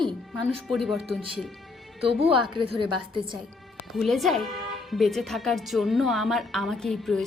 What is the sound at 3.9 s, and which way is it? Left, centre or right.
A woman's voice, centre.